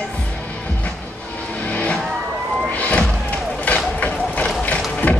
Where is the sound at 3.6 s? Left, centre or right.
Left.